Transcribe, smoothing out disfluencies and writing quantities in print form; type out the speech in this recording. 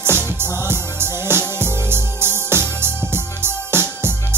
Party.